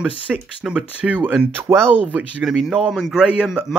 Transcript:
Number 6, number 2 and 12, which is going to be Norman Graham,